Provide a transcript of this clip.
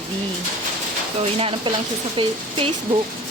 So, hinahanap ko lang siya sa Facebook.